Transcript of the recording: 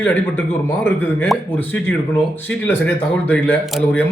அடிபட்டிருக்கு, ஒரு மாறு இருக்குதுங்க, ஒரு சிடி எடுக்கணும், சிடியில் சரியாக தகவல் தெரியல, அதில் ஒரு